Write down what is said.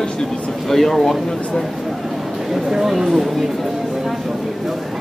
Oh, you are walking with this thing? I can't remember when.